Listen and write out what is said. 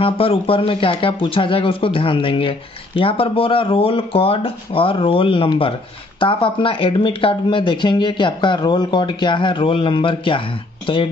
यहाँ पर ऊपर में क्या क्या पूछा जाएगा उसको ध्यान देंगे। यहाँ पर बोल रहा रोल कोड और रोल नंबर, तो आप अपना एडमिट कार्ड में देखेंगे कि आपका रोल कोड क्या है, रोल नंबर क्या है। तो।